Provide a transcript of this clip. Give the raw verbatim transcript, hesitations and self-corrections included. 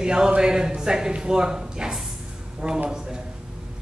The elevator, second floor, yes, we're almost there.